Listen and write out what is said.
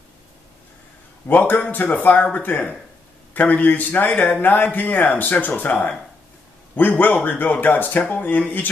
Welcome to The Fire Within, coming to you each night at 9 p.m. Central Time. We will rebuild God's temple in each